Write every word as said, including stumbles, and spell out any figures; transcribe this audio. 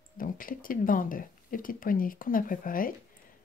Donc les petites bandes, les petites poignées qu'on a préparées.